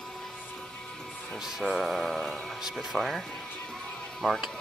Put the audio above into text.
There's Spitfire Mark.